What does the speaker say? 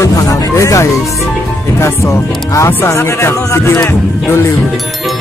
Pangor. Hey guys, ekka so, asa ekka video dole guri.